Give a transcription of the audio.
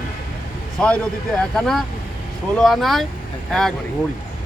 6 রতিতে 1 আনা, 16 আনায় 1 ভরি।